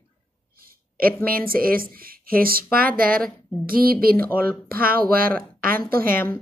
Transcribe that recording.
It means is his Father giving all power unto him.